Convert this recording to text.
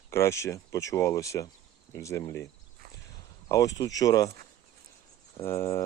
Краще почувалося в землі. А ось тут вчора.